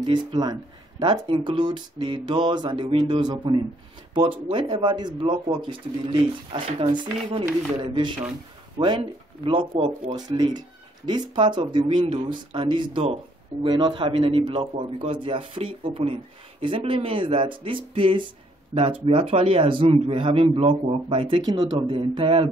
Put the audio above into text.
This plan. That includes the doors and the windows opening. But whenever this blockwork is to be laid, as you can see even in this elevation, when blockwork was laid, this part of the windows and this door were not having any blockwork because they are free opening. It simply means that this space that we actually assumed were having blockwork, by taking note of the entire